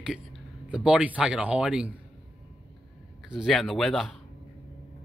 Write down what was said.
The body's taken a hiding because it was out in the weather.